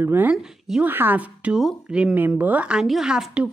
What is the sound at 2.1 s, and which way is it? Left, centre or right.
Speech, right.